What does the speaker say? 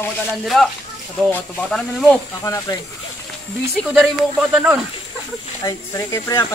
Ako tanan dira. Ato ato baka tanan nimo. Ako na, pre. Busy ko dari mo ko tanon. Ay, sorry kay pre.